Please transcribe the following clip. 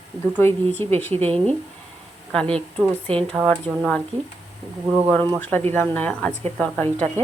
দুটোই দিয়েছি, বেশি দেইনি, খালি একটু সেন্ট হওয়ার জন্য আর কি। গুঁড়ো গরম মশলা দিলাম না আজকের তরকারিটাতে।